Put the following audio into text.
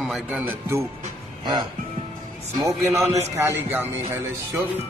Am I gonna do? Smoking on this Cali got me hella shook.